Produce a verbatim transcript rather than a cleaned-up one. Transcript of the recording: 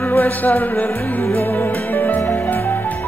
Es al río.